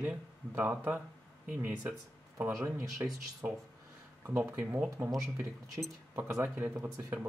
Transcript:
Дата и месяц. В положении 6 часов. Кнопкой Mode мы можем переключить показатель этого циферблата.